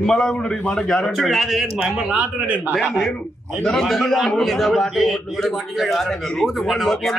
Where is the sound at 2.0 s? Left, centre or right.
Centre.